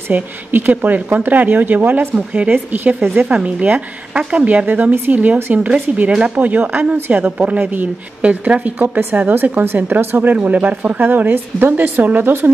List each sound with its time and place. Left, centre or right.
0.1 s speech: right
3.3 s a woman's voice: right
6.3 s a woman's voice: right
9.3 s speech: right